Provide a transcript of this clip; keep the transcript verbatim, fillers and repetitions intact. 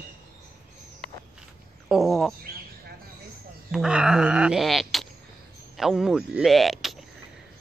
Ó. Bom moleque. É um moleque.